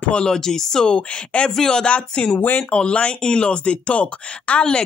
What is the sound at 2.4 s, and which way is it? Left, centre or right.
Speech, left.